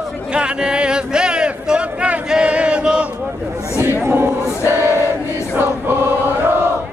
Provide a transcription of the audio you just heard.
Κάνε δεύτο καγέλο, Σι που σέρνεις στον χώρο.